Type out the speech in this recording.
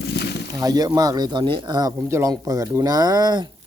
ขายเยอะมากเลยตอนนี้ผมจะลองเปิดดูนะ